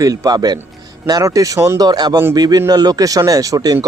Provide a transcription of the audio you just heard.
Feel পাবেন। নাটকটি সুন্দর এবং বিভিন্ন লোকেশনে শুটিং।